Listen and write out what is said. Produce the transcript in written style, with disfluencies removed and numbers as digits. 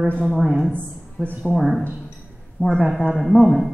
Alliance was formed. More about that in a moment.